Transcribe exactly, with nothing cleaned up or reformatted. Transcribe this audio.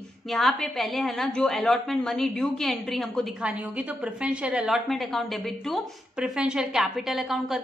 यहाँ पे पहले है ना जो allotment money due की एंट्री हमको दिखानी होगी, तो preference share allotment account debit to preference share capital account।